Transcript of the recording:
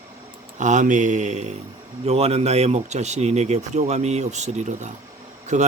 아멘. 여호와는 나의 목자시니 내게 부족함이 없으리로다. 그가